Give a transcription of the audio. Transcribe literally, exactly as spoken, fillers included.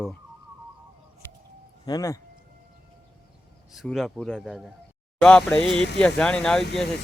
હે ને સુરાપુરા દાદા. તો આપણે એ ઇતિહાસ જાણીને આવી ગયા છે.